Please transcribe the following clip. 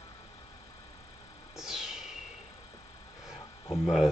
On